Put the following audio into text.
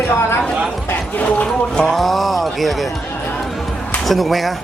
รอรับ8 กิโลนู่น อ๋อโอเคโอเค สนุกไหมคะ?